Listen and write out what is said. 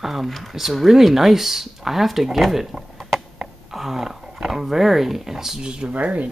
It's a really nice, I have to give it, it's just a very